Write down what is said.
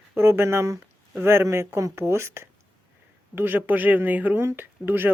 Робить нам вермикомпост. Дуже поживний ґрунт, дуже.